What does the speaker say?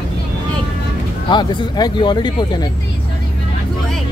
Egg. Ah, this is egg you already put in it. Two eggs.